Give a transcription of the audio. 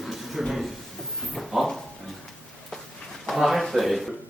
어? 하나 할 때.